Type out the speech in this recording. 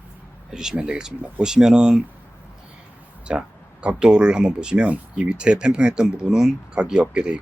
해주시면 되겠습니다. 보시면은 자, 각도를 한번 보시면 이 밑에 편평했던 부분은 각이 없게 돼.